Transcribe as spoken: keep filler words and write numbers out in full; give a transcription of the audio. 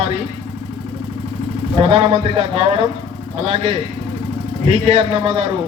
ప్రధానమంత్రిగా కావడం, అలాగే డికే అరుణమ్మ గారు.